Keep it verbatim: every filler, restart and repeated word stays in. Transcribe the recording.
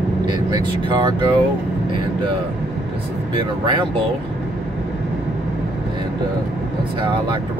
It makes your car go, and uh, this has been a ramble, and uh, that's how I like to